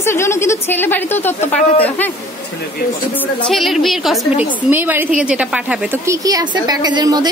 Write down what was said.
এর জন্য কিন্তু ছেলে বাড়িতেও তত্ত্ব পাঠাতে হয়, হ্যাঁ, ছেলের বিয়ের কসমেটিক্স মেয়ে বাড়ি থেকে যেটা পাঠাবে। তো কি কি আছে প্যাকেজের মধ্যে?